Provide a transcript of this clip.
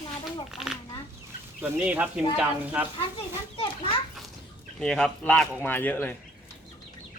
นายต้องหลบไปหน่อยนะ ส่วนนี้ครับทิมจันทร์ครับ ฉันสิฉันเจ็บนะ นี่ครับลากออกมาเยอะเลย